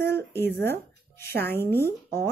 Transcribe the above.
Is a shiny or